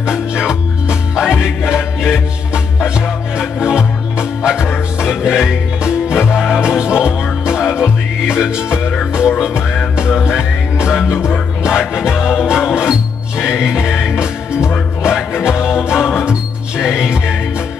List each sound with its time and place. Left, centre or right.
0.0 s music: centre